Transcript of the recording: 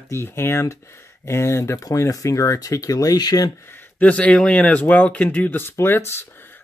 The hand and a point of finger articulation. This alien as well can do the splits.